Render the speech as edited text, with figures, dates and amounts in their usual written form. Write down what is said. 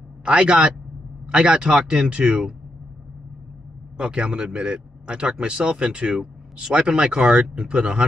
I got talked into, okay, I'm going to admit it. I talked myself into swiping my card and putting